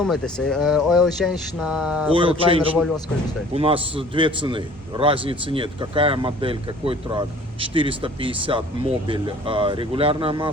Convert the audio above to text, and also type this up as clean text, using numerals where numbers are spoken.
Задумайтеся, oil change на Freightliner Oil change. Volvo сколько стоит? У нас две цены, разницы нет, какая модель, какой truck. 450 Mobil регулярное масло.